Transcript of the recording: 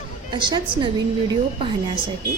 अशाच नवीन व्हिडिओ पाहण्यासाठी.